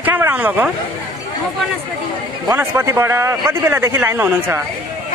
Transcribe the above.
कहाँबाट आउनुभएको? म वनस्पति। वनस्पतिबाट कति बेलादेखि लाइनमा हुनुहुन्छ?